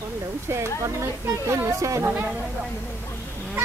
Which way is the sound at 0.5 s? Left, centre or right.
Right.